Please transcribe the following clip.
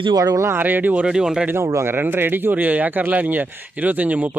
இது உழவுலாம் அரை அடி, ஒரு அடி, 1.5 அடி தான் விடுவாங்க. 2.5 அடிக்கு ஒரு ஏக்கரில் நீங்கள் 25-30.